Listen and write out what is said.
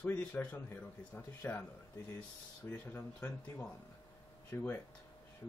Swedish lesson here on Chris Channel. This is Swedish lesson 21. 21.